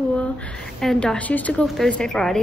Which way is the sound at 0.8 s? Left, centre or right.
Centre.